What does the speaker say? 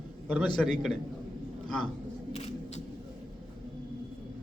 Paramesh sir, ಈ ಕಡೆ. ಹಾಂ.